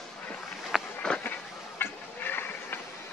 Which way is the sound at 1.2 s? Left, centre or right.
Left.